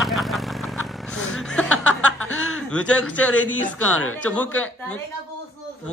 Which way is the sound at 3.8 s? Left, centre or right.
Left.